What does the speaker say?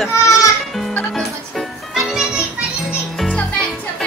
पानी में गई, पानी में गई।